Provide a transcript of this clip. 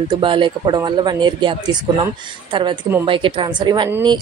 Health బాగాలేకపోవడం వల్ల 1 year gap తీసుకున్నాం. తర్వాతకి ముంబైకి ట్రాన్స్ఫర్, ఇవన్నీ.